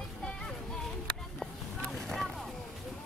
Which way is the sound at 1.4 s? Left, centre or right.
Centre.